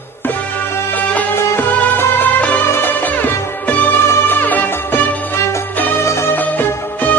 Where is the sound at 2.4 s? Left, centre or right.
Left.